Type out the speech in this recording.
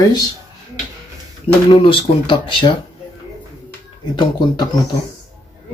Guys, naglo-lose contact siya. Itong contact na to.